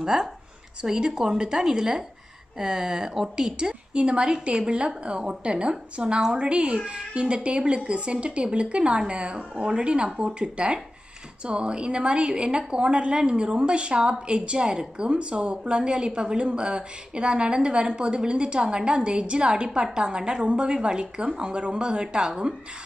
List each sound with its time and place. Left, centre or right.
0.0 s a woman's voice: centre